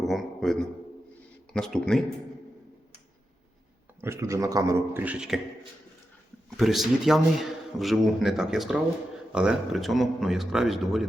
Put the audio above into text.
Кругом видно. Наступний. Ось тут же на камеру трішечки пересвіт явний, вживу не так яскраво, але при цьому, ну, яскравість доволі.